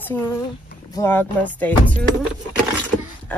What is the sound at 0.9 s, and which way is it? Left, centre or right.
Speech, centre.